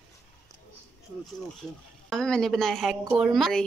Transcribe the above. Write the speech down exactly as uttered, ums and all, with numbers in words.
मैंने बनाया है कोरमा।